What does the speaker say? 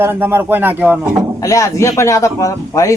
તમારે કોઈ ના કહેવાનું. એટલે આ જે પણ આ તો ભાઈ.